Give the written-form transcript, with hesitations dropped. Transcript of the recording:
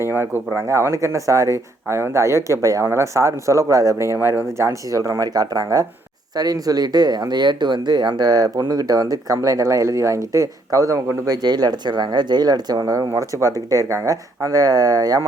அப்படிங்கிற மாதிரி கூப்பிட்றாங்க. அவனுக்கு என்ன சாரு, அவன் வந்து அயோக்கிய பையன், அவனெல்லாம் சாருன்னு சொல்லக்கூடாது அப்படிங்கிற மாதிரி வந்து ஜான்சி சொல்கிற மாதிரி காட்டுறாங்க. சரின்னு சொல்லிட்டு அந்த ஏட்டு வந்து அந்த பொண்ணுக்கிட்ட வந்து கம்ப்ளைண்ட் எல்லாம் எழுதி வாங்கிட்டு கௌதமை கொண்டு போய் ஜெயிலில் அடைச்சிடுறாங்க. ஜெயிலில் அடைச்ச முறைச்சி பார்த்துக்கிட்டே இருக்காங்க. அந்த.